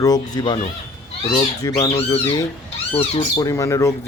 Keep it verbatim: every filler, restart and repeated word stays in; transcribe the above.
রোগ জীবাণু, রোগ জীবাণু যদি প্রচুর পরিমাণে রোগ।